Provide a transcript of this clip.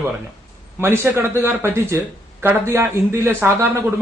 പറഞ്ഞു. മനുഷ്യക്കടത്തുകാർ പറ്റിച്ച് കടത്തിയ ഇന്ത്യയിലെ സാധാരണ കുടുംബ.